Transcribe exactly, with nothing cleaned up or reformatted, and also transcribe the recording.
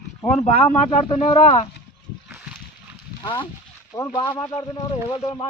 Phone బాగా మాట్లాడుతున్నావురా. ఆ? ఫోన్ బాగా మాట్లాడుతున్నావురా, ఎవరితో?